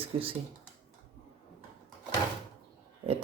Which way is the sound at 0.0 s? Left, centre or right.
Right.